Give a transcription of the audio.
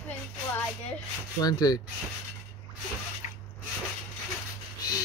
Wider. 20.